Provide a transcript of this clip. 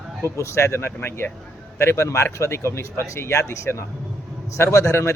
खूप उत्साहजनक नाही आहे. तरी पण मार्क्सवादी कम्युनिस्ट पक्ष या दिशेनं सर्व धर्म.